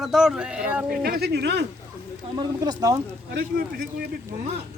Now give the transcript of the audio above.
Senador, eh, ang Kalasin nyo na. Tama rin magkalas down. Aray, si Kuya Vic mga.